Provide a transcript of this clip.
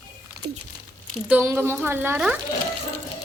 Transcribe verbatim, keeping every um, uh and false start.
దొంగ మొహల్లారా.